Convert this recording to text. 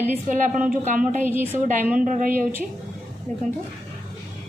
Stylish ବାଲା ଆପଣଙ୍କ ଯେଉଁ କାମଟା ହେଇଛି, ଏସବୁ ଡାଇମଣ୍ଡର ରହିଯାଉଛି, ଦେଖନ୍ତୁ।